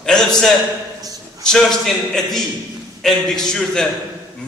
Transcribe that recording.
Edhe pse çështjen e tij e mbikëqyrte.